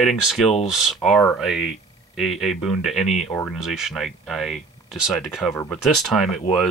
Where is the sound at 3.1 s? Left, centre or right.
Left.